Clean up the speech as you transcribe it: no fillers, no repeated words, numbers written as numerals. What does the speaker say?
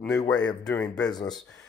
New way of doing business.